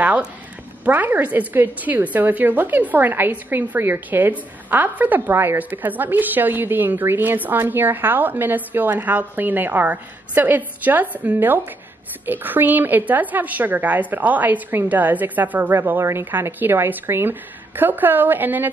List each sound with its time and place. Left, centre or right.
0.8 s a woman's voice: right